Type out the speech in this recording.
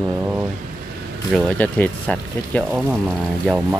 Người ơi, rửa cho thịt sạch cái chỗ mà dầu mỡ.